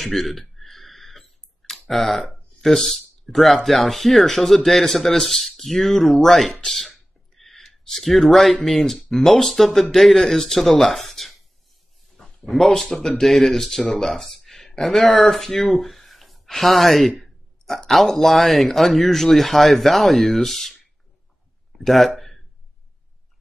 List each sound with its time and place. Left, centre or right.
0.0 s clicking: centre
2.6 s speech: centre
12.4 s speech: centre
21.7 s a sound: centre